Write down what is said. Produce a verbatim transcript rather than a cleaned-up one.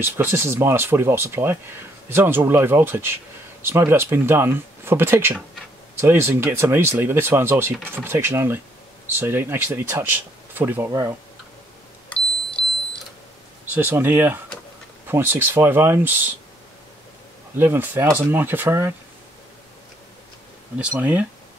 Because this is minus forty volt supply. These ones are all low voltage. So maybe that's been done for protection. So these you can get to them easily, but this one's obviously for protection only, so you don't accidentally touch forty volt rail. So this one here, zero point six five ohms, eleven thousand microfarad. And this one here,